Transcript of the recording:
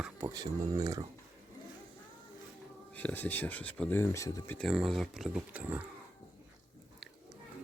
По всьому миру. Зараз ще щось подивимося, то підемо за продуктами.